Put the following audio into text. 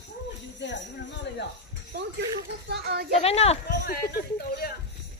Cho bé nào.